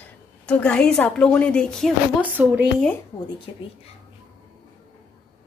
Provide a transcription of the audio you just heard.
तो गाइस आप लोगों ने देखी है वो सो रही है, वो देखिए अभी।